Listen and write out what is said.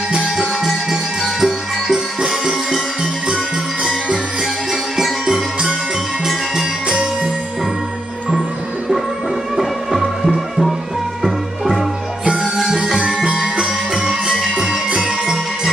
(no speech)